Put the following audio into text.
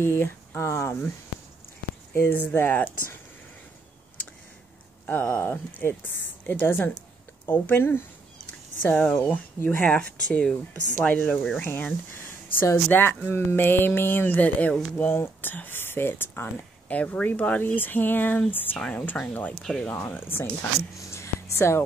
Is that it doesn't open, so you have to slide it over your hand. So that may mean that it won't fit on everybody's hands. Sorry, I'm trying to like put it on at the same time. So